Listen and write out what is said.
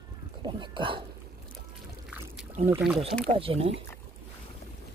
그러니까 어느 정도 선까지는.